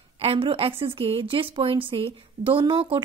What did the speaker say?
Embryo axis के जिस point से दोनों।